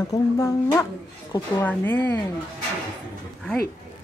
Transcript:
こんばんは。ここはね、はい。